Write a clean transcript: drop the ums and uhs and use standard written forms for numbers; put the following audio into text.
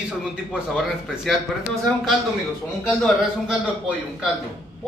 Algún tipo de sabor en especial, pero este va a ser un caldo, amigos, como un caldo de res, un caldo de pollo, un caldo.